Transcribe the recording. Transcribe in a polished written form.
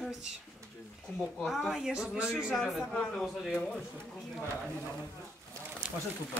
Короче. Құм болып қалады. А, я же пишу Жансаған. Болса деген ғой, что крупный один алмайды. Вообще тупо.